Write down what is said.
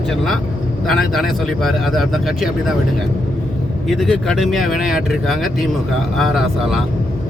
தானே தானே சொல்லிப்பார். அது அந்த கட்சி அப்படி தான் விடுங்க. இதுக்கு கடுமையாக வினையாற்றிருக்காங்க திமுக ஆராசாலாம்.